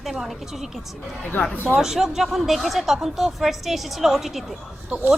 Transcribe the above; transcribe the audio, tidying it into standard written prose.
আমি অনেক কিছু শিখেছি। দর্শক যখন দেখেছে তখন তো ফার্স্টে এসেছিল ওটিটিতে, তো।